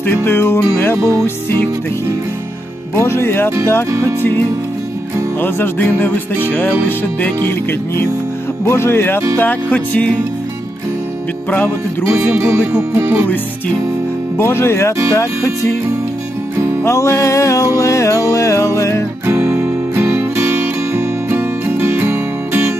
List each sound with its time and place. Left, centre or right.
0.3 s music: left
2.9 s music: left
5.4 s music: left
12.1 s music: right
14.3 s music: left
16.8 s music: left
19.2 s music: right